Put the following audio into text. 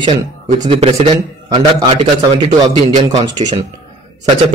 With the President under Article 72 of the Indian Constitution. Such a